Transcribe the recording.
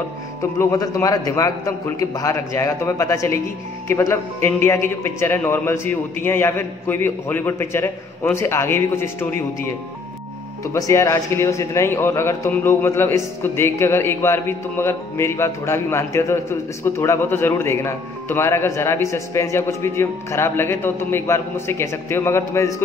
तुम लोग मतलब तुम्हारा दिमाग एकदम खुल के बाहर रख जाएगा, तुम्हें पता चलेगी कि मतलब इंडिया की जो पिक्चर है नॉर्मल सी होती है या फिर कोई भी हॉलीवुड पिक्चर है उनसे आगे भी कुछ स्टोरी होती है। तो बस यार आज के लिए बस इतना ही। और अगर तुम लोग मतलब इसको देख के अगर एक बार भी तुम अगर मेरी बात थोड़ा भी मानते हो तो इसको थोड़ा बहुत तो ज़रूर देखना। तुम्हारा अगर ज़रा भी सस्पेंस या कुछ भी जो ख़राब लगे तो तुम एक बार को मुझसे कह सकते हो, मगर तुम्हें इसको।